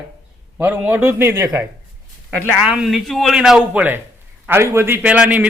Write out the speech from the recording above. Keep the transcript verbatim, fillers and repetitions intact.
મારું મોઢું જ નહીં દેખાય, એટલે આમ નીચું વળીને આવવું પડે. આવી બધી પહેલાંની.